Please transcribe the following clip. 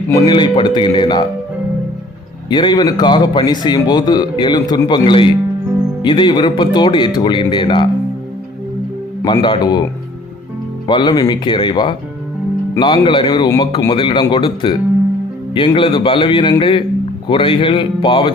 முன்னிலைப்படுத்துகின்றேனா? இறைவனுக்காக பணி செய்யும் போது எழும் துன்பங்களை இதய விருப்பத்தோடு ஏற்றுக்கொள்கின்றேனா? மன்றாடுவோம். வல்லமை மிக்க இறைவா, நாங்கள் அனைவரும் உமக்கு முதலிடம் கொடுத்து எங்களது பலவீனங்கள், குறைகள், பாவ